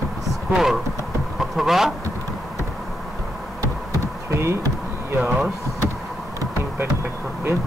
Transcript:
score অথবা 3 years impact factor দিয়ে।